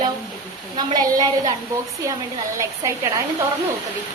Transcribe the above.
നമ്മളെല്ലാവരും ഇത് അൺബോക്സ് ചെയ്യാൻ വേണ്ടി നല്ല എക്സൈറ്റഡ്. അതിന് തുറന്നു നോക്കതി.